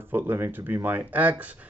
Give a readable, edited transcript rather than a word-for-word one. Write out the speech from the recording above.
Foot Living to Be My Ex.